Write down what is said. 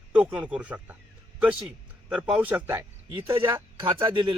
टोकण करू शकता. कशी? तर पाहू शकताय, इथं ज्या खाचा दिलेल्या.